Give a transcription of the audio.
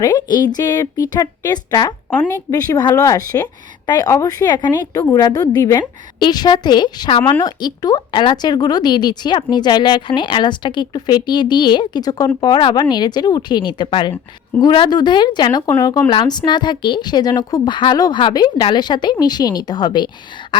এই যে পিঠার টেস্টটা অনেক বেশি ভালো আসে, তাই অবশ্যই এখানে একটু গুঁড়া দুধ দিবেন। এর সাথে সামান্য একটু এলাচের গুঁড়ো দিয়ে দিচ্ছি। আপনি চাইলে এখানে এলাচটাকে একটু ফেটিয়ে দিয়ে কিছুক্ষণ পর আবার নেড়েচেড়ে উঠিয়ে নিতে পারেন। গুঁড়া দুধের যেন কোনো রকম লামস না থাকে সেজন্য খুব ভালোভাবে ডালের সাথে মিশিয়ে নিতে হবে।